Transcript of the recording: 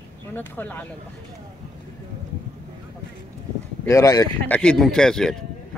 وندخل على البحر. إيه رأيك؟ أكيد ممتاز يعني.